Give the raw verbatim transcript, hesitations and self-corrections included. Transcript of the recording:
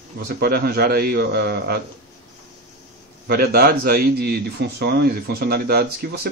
Você pode arranjar aí a, a, variedades aí de, de funções e funcionalidades que você